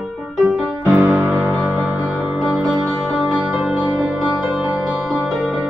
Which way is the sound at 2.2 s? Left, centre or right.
Centre.